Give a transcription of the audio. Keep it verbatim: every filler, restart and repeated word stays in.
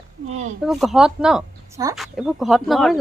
এইবোৰ ঘট ন? হা? এইবোৰ ঘট নহয়।